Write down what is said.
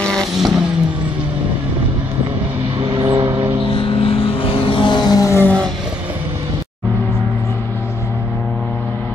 (no speech)